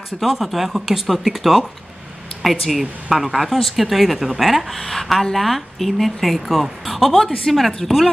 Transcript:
Το, θα το έχω και στο TikTok, έτσι πάνω κάτω, και το είδατε εδώ πέρα, αλλά είναι θεϊκό. Οπότε σήμερα Τριτούλα.